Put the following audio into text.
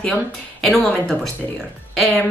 En un momento posterior.